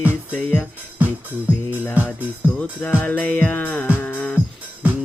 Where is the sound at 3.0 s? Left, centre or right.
Centre.